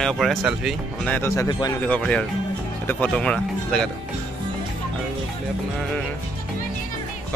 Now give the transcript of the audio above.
মাৰিব পাৰে চেলফি, মানে এইটো চেলফি পইণ্ট বুলি ক'ব পাৰি আৰু এইটো ফটো মৰা জেগাটো। আৰু এইফালে আপোনাৰ।